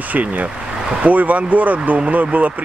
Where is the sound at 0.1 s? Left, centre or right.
Right.